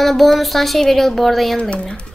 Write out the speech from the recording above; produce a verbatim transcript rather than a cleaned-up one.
Bana bonustan şey veriyor. Bu arada yanındayım ya.